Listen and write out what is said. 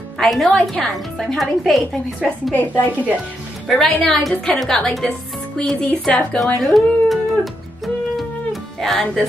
I know I can, so I'm having faith, I'm expressing faith that I can do it. But right now I just kind of got like this squeezy stuff going, ooh, ooh, and this